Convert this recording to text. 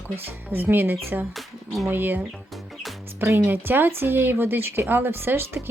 Якось зміниться моє сприйняття цієї водички, але все ж таки.